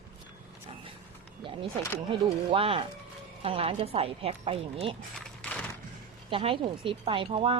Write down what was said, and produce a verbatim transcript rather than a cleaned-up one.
เดี๋ยวนี้ใส่ถุงให้ดูว่าทางร้านจะใส่แพ็คไปอย่างนี้ จะให้ถุงซิปไปเพราะว่า